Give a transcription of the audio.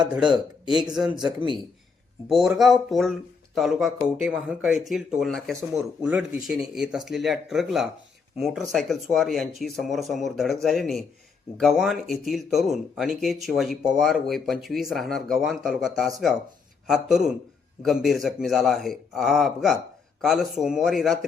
धडक, एक जण जखमी. बोरगाव टोल, तालुका कवठे महांकाळ येथील टोल नाक्यासमोर उलट दिशेने येत असलेल्या ट्रकला मोटरसायकलस्वार यांची समोरासमोर धडक झाल्याने गव्हाण येथील तरुण अनिकेत शिवाजी पवार, वय 25, राहणार गव्हाण, तालुका तासगाव, हा तरुण गंभीर जखमी झाला आहे. हा अपघात काल सोमवारी रात्री.